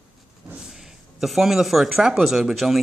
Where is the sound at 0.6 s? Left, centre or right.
Centre.